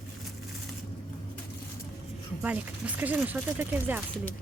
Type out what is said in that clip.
Валік, розкажи, ну що ти таке взяв собі?